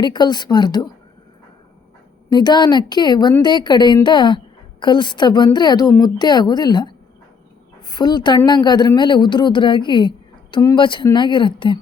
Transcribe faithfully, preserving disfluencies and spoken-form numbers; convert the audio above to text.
ಕಲಿಸ್ಬಾರ್ದು. ನಿಧಾನಕ್ಕೆ ಒಂದೇ ಕಡೆಯಿಂದ ಕಲಿಸ್ತಾ ಬಂದರೆ ಅದು ಮುದ್ದೆ ಆಗೋದಿಲ್ಲ. ಫುಲ್ ತಣ್ಣಗಾದ್ರ ಮೇಲೆ ಉದುರು ಉದುರಾಗಿ ತುಂಬ ಚೆನ್ನಾಗಿರುತ್ತೆ.